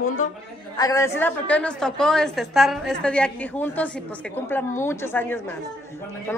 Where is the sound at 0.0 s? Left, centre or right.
Left.